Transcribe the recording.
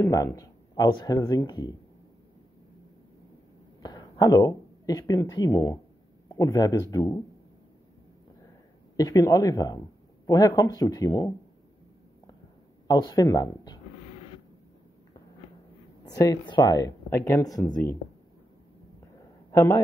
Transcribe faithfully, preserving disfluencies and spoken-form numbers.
Finnland, aus Helsinki. Hallo, ich bin Timo. Und wer bist du? Ich bin Oliver. Woher kommst du, Timo? Aus Finnland. C zwei. Ergänzen Sie. Herr Meier.